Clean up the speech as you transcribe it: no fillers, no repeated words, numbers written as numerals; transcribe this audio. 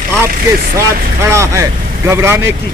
आपके साथ खड़ा है। घबराने की।